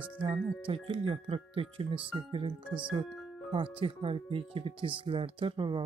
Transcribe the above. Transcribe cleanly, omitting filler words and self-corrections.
Neslihan Atagül, Yaprak Dökümü, Sefirin Kızı, Fatih Harbiye gibi dizilerde rol aldı.